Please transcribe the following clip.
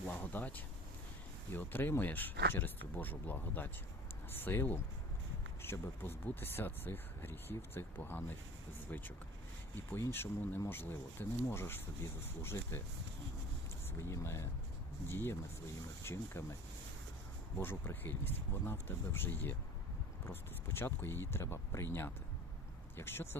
Благодать і отримуєш через цю Божу благодать силу, щоб позбутися цих гріхів, цих поганих звичок. І по-іншому неможливо. Ти не можеш собі заслужити своїми діями, своїми вчинками Божу прихильність. Вона в тебе вже є. Просто спочатку її треба прийняти. Якщо це